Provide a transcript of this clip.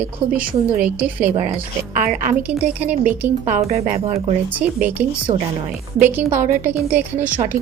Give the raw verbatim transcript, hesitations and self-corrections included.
খুবই সুন্দর একটি ফ্লেভার আসবে। আর আমি কিন্তু এখানে বেকিং পাউডার ব্যবহার করেছি, বেকিং সোডা নয়। বেকিং পাউডারটা কিন্তু এখানে সঠিক।